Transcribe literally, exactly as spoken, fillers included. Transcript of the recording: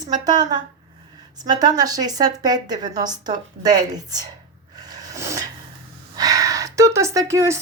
Сметана. Сметана шістдесят п'ять дев'яносто дев'ять. Тут ось такий ось.